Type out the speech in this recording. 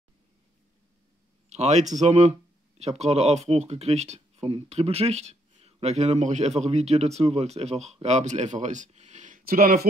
Hi zusamme, ich hab grad e Anfroch gekriegt vom Trippelschicht. Und da mach ich einfach e Video dazu, weil's einfach, ja, e bissel einfacher is. Zu deiner Froch.